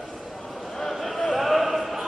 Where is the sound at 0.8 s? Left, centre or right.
Centre.